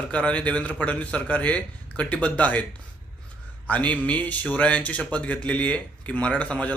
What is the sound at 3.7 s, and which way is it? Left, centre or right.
A man's voice, centre.